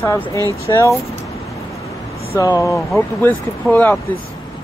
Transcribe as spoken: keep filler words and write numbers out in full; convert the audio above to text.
Times N H L. So hope the Wiz can pull out this.